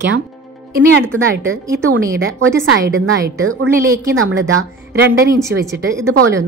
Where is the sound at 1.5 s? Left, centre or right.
Right.